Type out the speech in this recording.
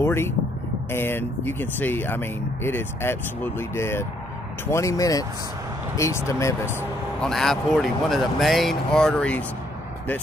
40, and you can see, I mean, it is absolutely dead. 20 minutes east of Memphis on I-40, one of the main arteries that